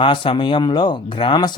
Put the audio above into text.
ఆ సమయంలో గ్రామ